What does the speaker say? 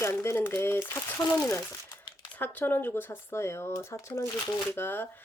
안 되는데 4,000원이나 해서 4,000원 주고 샀어요. 4,000원 주고 우리가.